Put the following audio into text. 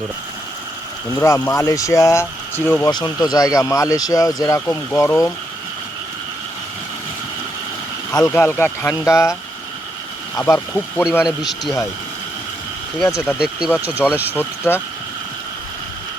বন্ধুরা, মালয়েশিয়া চিরবসন্ত জায়গা। মালয়েশিয়া যেরকম গরম, হালকা হালকা ঠান্ডা, আবার খুব পরিমাণে বৃষ্টি হয়, ঠিক আছে। তা দেখতেই পাচ্ছ জলের স্রোতটা।